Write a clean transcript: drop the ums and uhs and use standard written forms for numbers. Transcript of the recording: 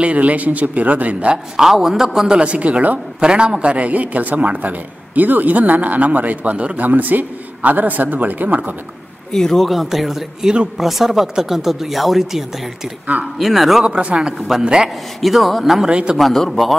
Relationship ಇರೋದ್ರಿಂದ ಆ ಒಂದಕ್ಕೊಂದು ಲಸಿಕೆಗಳು ಪರಿಣಾಮಕಾರಿಯಾಗಿ ಕೆಲಸ ಮಾಡ್ತವೆ. ಇದನ್ನ ನಮ್ಮ ರೈತ ಬಾಂಧವರು ಗಮನಿಸಿ ಅದರ ಸದ್ಬಳಕೆ ಮಾಡ್ಕೋಬೇಕು. ಈ ರೋಗ ಅಂತ ಹೇಳಿದ್ರೆ ಇದ್ರ ಪ್ರಸಾರವಾಗ್ತಕ್ಕಂಥದ್ದು ಯಾವ ರೀತಿ ಅಂತ ಹೇಳ್ತೀರಿ? ಇನ್ನು ರೋಗ ಪ್ರಸರಣಕ್ಕೆ ಬಂದರೆ ಇದು ನಮ್ಮ ರೈತ ಬಾಂಧವರು.